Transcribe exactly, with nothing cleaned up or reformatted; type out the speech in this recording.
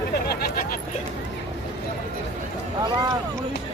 আবার।